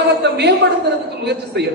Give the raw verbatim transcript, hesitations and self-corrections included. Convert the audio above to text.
உலகத்தை மேம்படுத்துறதுக்கு முயற்சி செய்யணும்.